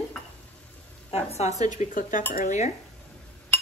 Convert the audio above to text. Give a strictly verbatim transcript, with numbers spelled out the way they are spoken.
That sausage we cooked up earlier.